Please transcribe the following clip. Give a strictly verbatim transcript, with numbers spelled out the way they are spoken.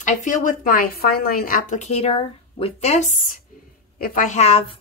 I feel with my fine line applicator with this, if I have